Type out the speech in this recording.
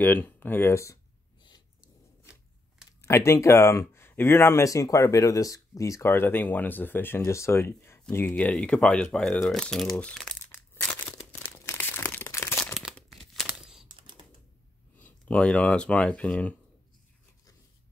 Good, I guess. I think if you're not missing quite a bit of these cards, I think one is sufficient just so you can get it. You could probably just buy the rest singles. Well, you know, that's my opinion.